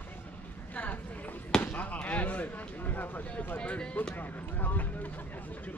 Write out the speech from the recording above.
Yes.